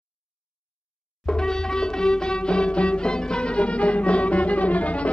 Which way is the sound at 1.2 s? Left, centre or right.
Centre.